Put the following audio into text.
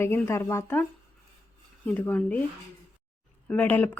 కరిగిన తర్వాత ఇదిగోండి వెడల్పు.